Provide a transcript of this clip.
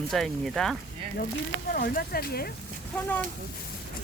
감자입니다. 여기 있는 건 얼마짜리예요? 1,000원.